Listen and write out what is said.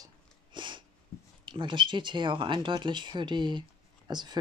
Weil das steht hier ja auch eindeutig für die, also für